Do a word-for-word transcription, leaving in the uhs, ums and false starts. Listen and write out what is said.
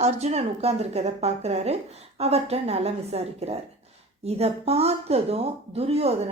அர்ஜுனன் உட்கார்ந்துருக்கதை பார்க்குறாரு. அவர்கிட்ட நலம் விசாரிக்கிறார். இதை பார்த்ததும் துரியோதனன்.